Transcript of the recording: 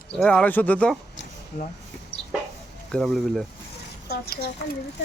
এই 250 দে তো। না। গ্রাম লেভেলে। 5 টাকা।